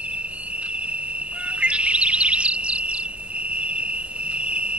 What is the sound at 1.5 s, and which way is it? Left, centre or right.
Music, right.